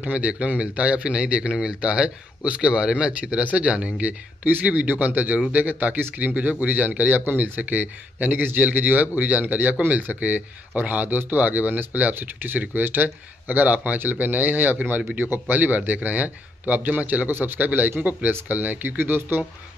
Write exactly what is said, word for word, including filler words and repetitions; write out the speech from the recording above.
हमें देखने को मिलता है या फिर नहीं देखने को मिलता है, उसके बारे में अच्छी तरह से जानेंगे। तो इसलिए वीडियो को अंत जरूर देखें ताकि इस क्रीम की जो है पूरी जानकारी आपको मिल सके, यानी कि इस जेल की जो है पूरी जानकारी आपको मिल सके। और हाँ दोस्तों, आगे बढ़ने से पहले आपसे छोटी सी रिक्वेस्ट है, अगर आप हमारे चैनल पर नए हैं या फिर हमारी वीडियो को पहली बार देख रहे हैं तो आप जो हमारे चैनल को subscribe bell icon को प्रेस कर लें, क्योंकि दोस्तों।